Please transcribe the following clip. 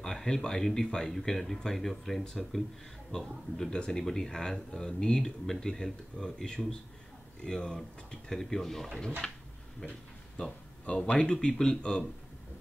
Help identify. You can identify in your friend circle, does anybody has need mental health issues, therapy or not. Well, now why do people